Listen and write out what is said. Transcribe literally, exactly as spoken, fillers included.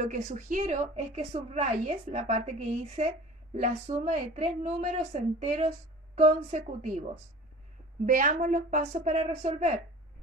Lo que sugiero es que subrayes la parte que dice la suma de tres números enteros consecutivos. Veamos los pasos para resolver.